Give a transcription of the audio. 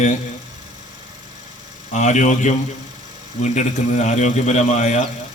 ആരോഗ്യം വീണ്ടെടുക്കുന്നതിന് ആരോഗ്യപരമായ.